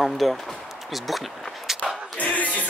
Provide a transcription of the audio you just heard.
Да избухне.